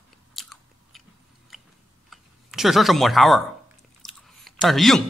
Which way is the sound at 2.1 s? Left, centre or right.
Centre.